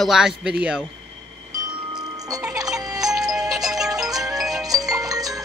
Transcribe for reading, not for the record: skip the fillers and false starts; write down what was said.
Last video.